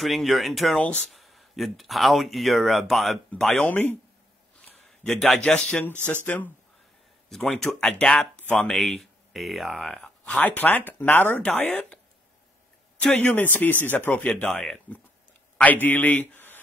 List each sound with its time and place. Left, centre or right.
0.0 s speech: centre
3.5 s speech: left
4.6 s a sound: centre
5.4 s speech: centre
6.2 s speech: left
7.2 s speech: centre
8.0 s speech: left
8.7 s speech: centre
10.2 s speech: left
11.4 s speech: left
13.0 s speech: left
14.9 s a man's voice: left